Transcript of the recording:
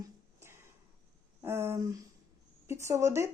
Підсолодити.